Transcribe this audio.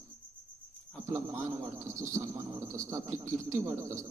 आपला मान वाढत असतो, सन्मान वाढत असतो, आपली कीर्ती वाढत असते.